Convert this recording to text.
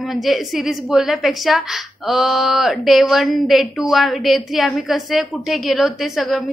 म्हणजे सिरीज बोलण्यापेक्षा day 1, day 2, day 3 आम्ही कसे कुठे गेलो ते सगळं मी.